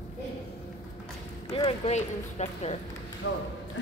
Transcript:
You're a great instructor. Oh.